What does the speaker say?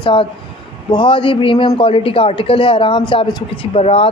साथ। बहुत ही premium quality का आर्टिकल है। आराम से आप इसको किसी बारात।